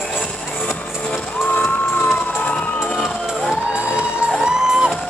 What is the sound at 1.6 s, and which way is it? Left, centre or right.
Emergency vehicle, left.